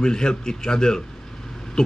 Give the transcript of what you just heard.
Will help each other.